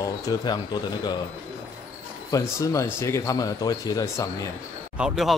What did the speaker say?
就是非常多的那个粉丝们写给他们的都会贴在上面。好，6号。